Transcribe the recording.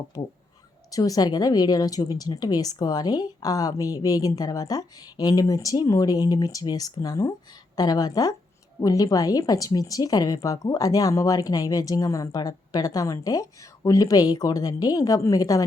పప్పు చూసారు కదా, వీడియోలో చూపించినట్టు వేసుకోవాలి. వేగిన తర్వాత ఎండుమిర్చి 3 ఎండుమిర్చి వేసుకున్నాను. తర్వాత ఉల్లిపాయ, పచ్చిమిర్చి, కరివేపాకు. అదే అమ్మవారికి నైవేద్యంగా మనం పెడతామంటే ఉల్లిపాయ వేయకూడదండి. ఇంకా మిగతా.